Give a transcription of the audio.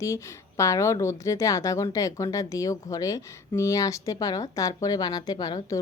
পারো রোদ্রেতে আধা ঘন্টা 1 ঘন্টা দিয়েও ঘরে নিয়ে আসতে পারো, তারপরে বানাতে পারো। তো।